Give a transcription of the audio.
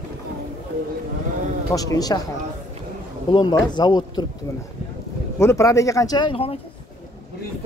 Toshkent shahar. Plomba zavod turibdi mana. Buni probegi qancha, Ilhom aka?